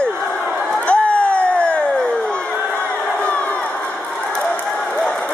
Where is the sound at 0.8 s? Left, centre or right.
Centre.